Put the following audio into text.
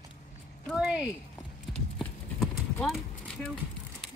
3. 1, 2.